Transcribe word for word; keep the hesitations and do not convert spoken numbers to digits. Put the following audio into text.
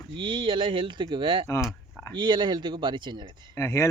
ಈ ಎಲೆ ಹೆಲ್ತ್ಗೂ ಹಾಂ ಈ ಎಲೆ ಹೆಲ್ತ್ಗೂ ಭಾರಿ ಚೇಂಜ್ ಆಗುತ್ತೆ. ಹೇಳಿ.